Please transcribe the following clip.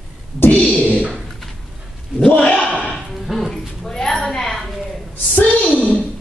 Did whatever Whatever now. Seemed.